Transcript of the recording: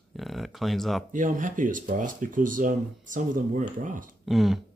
You know, it cleans up. Yeah, I'm happy it's brass because some of them weren't brass.